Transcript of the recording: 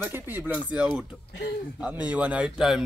Mek di people dem see a out. A mi one at a time.